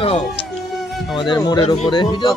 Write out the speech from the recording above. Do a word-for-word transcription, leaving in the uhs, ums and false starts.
আমাদের মোড়ের ওপরে।